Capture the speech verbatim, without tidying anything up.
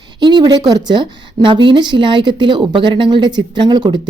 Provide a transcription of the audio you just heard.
ഇനി ഇവിടെ കുറച്ച് നവീന ശിലായുഗത്തിലെ ഉപകരണങ്ങളുടെ ചിത്രങ്ങൾ കൊടുത്തിട്ടുണ്ട്.